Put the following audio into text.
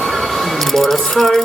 Moras.